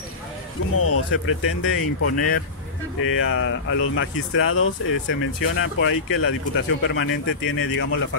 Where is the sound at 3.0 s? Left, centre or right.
Left.